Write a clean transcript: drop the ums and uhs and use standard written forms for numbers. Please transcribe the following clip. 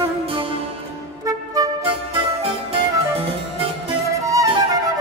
(no speech)